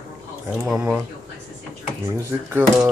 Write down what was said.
Hi, Mama. Music.